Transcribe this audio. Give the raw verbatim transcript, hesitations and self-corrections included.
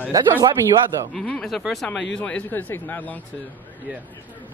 That joke's wiping you out though. Mm-hmm. It's the first time I use one. It's because it takes mad long to, yeah.